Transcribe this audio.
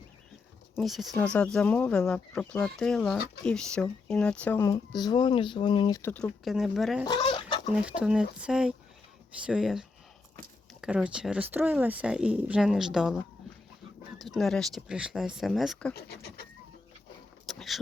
Місяць назад замовила, проплатила і все. І на цьому дзвоню, дзвоню, ніхто трубки не бере, ніхто не цей. Все, я, коротше, розстроїлася і вже не ждала. А тут нарешті прийшла смс-ка.